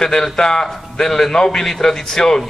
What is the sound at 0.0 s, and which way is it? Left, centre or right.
A man's voice, centre.